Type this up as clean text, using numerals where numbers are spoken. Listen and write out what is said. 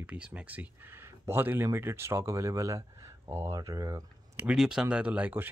Piece maxi, बहुत ही limited stock available है। और वीडियो पसंद आए तो लाइक और।